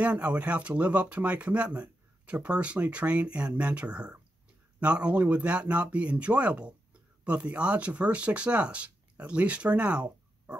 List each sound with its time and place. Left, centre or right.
0.0 s speech: centre